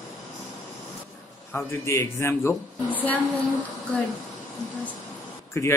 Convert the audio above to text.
How did the exam go? Exam went good. Could you